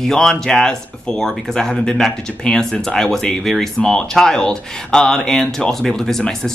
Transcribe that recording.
Beyond jazzed for because I haven't been back to Japan since I was a very small child, and to also be able to visit my sister.